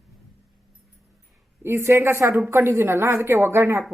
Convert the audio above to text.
ಈ ಶೇಂಗಾ ಸಾರು ರುಬ್ಕೊಂಡಿದ್ದೀನಲ್ಲ, ಅದಕ್ಕೆ ಒಗ್ಗರಣೆ.